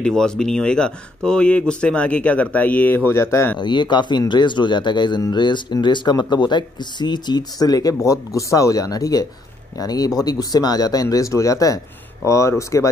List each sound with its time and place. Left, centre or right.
0.0 s speech: centre; by 3.5 s left
3.5 s speech: left